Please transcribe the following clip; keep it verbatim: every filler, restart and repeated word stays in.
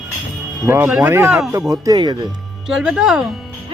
বা বনির হাত তো ভর্তি হয়ে গেছে। চলবে তো?